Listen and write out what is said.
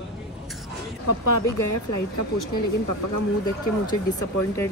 पप्पा अभी गए फ्लाइट का पूछने, लेकिन पापा का मुंह देख के मुझे डिसअपॉइंटेड।